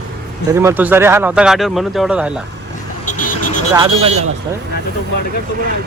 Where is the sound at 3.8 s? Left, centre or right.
Centre.